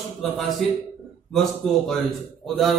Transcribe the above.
પ્રકાશિત વસ્તુઓ કહે છે. ઉદાહરણ.